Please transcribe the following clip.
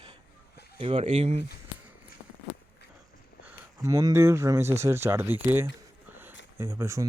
এবার এই মন্দির প্রেমিসেসের চারদিকে এভাবে সুন্দর।